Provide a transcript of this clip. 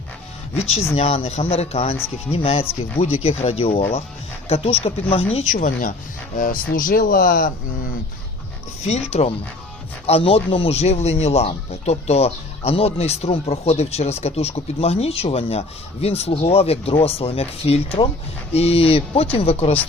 Вітчизняних, американських, німецьких, будь-яких радіолах катушка підмагнічування служила фільтром в анодному живленні лампи. Тобто анодний струм проходив через катушку підмагнічування, він слугував як дроселем, як фільтром, і потім використовував.